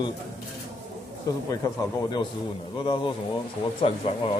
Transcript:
这是不会看超过60分的。如果他说什么什么赞赏啊。